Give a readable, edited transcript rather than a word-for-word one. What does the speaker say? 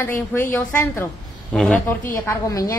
Y fui yo centro. Compré tortilla, cargo mañana.